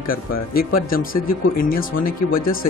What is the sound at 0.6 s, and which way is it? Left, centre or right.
Speech, left.